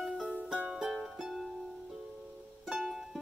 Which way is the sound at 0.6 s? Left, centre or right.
Centre.